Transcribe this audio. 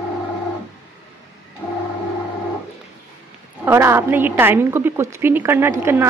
और आपने ये टाइमिंग को भी कुछ भी नहीं करना, ठीक है ना।